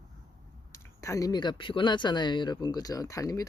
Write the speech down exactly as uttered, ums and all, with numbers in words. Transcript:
달림이가 피곤하잖아요, 여러분. 그죠? 달림이도.